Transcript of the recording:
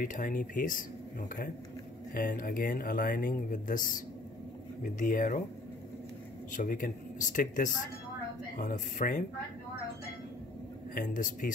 Tiny piece, okay, and again aligning with this, with the arrow, so we can stick this on a frame and this piece.